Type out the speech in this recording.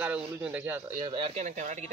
ଉଲୁଛନ୍ ଦେଖିଆ, ଇଆଡ଼କେ ନା କ୍ୟାମେରା ଟିକେ।